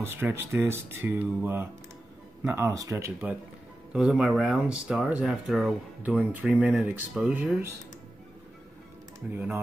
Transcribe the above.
Stretch this to, not auto stretch it, but those are my round stars after doing 3-minute exposures. I'm gonna do an